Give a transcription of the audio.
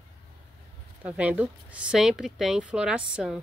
Tá vendo? Sempre tem floração.